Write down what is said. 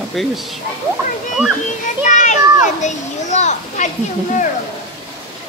Fish. 我看见一个大一点的鱼了，它进那儿了。